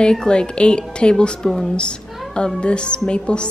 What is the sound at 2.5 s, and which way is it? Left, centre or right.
Speech, left.